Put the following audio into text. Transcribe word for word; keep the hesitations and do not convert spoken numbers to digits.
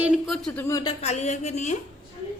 করছো তুমি ওটা কালিয়াকে নিয়ে?